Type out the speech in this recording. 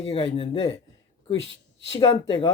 개가 있는데 그 시간대가.